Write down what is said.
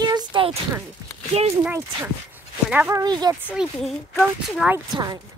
Here's daytime. Here's nighttime. Whenever we get sleepy, go to nighttime.